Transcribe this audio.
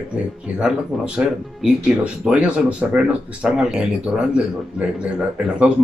Que darlo a conocer. Y los dueños de los terrenos que están en el litoral de las dos.